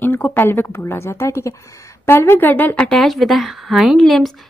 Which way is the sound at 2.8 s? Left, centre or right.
Centre.